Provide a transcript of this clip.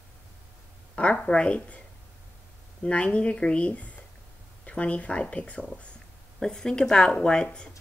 Arc right, 90 degrees, 25 pixels. Let's think about what